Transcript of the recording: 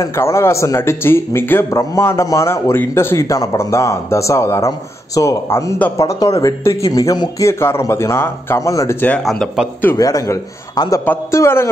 கமலஹாசன் நடித்து மிக பிரம்மாண்டமான ஒரு இண்டஸ்ட்ரி ஹிட்டான படம் தான் தசாவதாரம். ஸோ அந்த படத்தோட வெற்றிக்கு மிக முக்கிய காரணம் பார்த்தீங்கன்னா கமல் நடித்த அந்த 10 வேடங்கள். அந்த 10 வேடங்கள்.